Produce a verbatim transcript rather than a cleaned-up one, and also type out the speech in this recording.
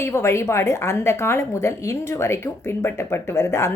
தெய்வ வழிபாடு அந்த காலம் முதல் இன்று வரைக்கும் பின்பற்றப்பட்டு வருது.